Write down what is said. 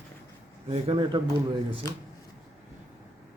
এখানে এটা ভুল হয়ে গেছে।